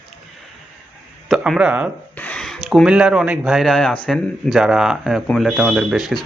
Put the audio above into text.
তো আমরা কুমিল্লার অনেক ভাইরা আছেন যারা কুমিল্লাতে আমাদের বেশ কিছু।